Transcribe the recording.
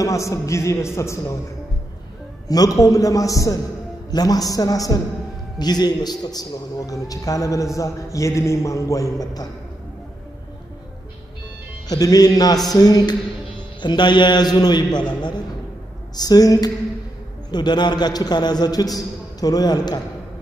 ለማሰብ ጊዜ መስጠት ስለሆነ፣ መቆም ለማሰብ ለማሰላሰል ጊዜ መስጠት ስለሆነ ወገኖች፣ ካለበለዛ የእድሜ ማንጓ ይመታል። እድሜና ስንቅ እንዳያያዙ ነው ይባላል አይደል? ስንቅ እንደው ደህና አድርጋችሁ ካልያዛችሁት ቶሎ ያልቃል።